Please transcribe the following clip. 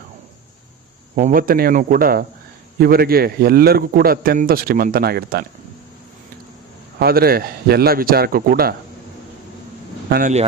ಒಂಬತ್ತನೆಯವನು ಕೂಡ ಇವರಿಗೆ ಎಲ್ಲರಿಗೂ ಕೂಡ ಅತ್ಯಂತ ಶ್ರೀಮಂತನಾಗಿರ್ತಾನೆ. ಆದರೆ ಎಲ್ಲ ವಿಚಾರಕ್ಕೂ ಕೂಡ ನನ್ನಲ್ಲಿ.